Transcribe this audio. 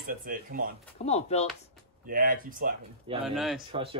That's it. Come on. Come on, Phillips. Yeah, keep slapping. Yeah, man. Nice. Trust your.